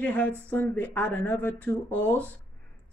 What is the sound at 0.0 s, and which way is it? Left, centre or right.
A woman's voice, centre.